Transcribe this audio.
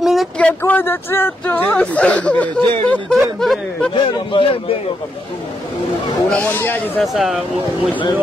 Miliki ya kiwanja chetu. Jeli ni jembe, jeli ni jembe. Unamwambiaje sasa mheshimiwa?